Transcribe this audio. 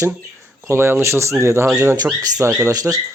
Kolay anlaşılsın diye. Daha önceden çok pisti arkadaşlar.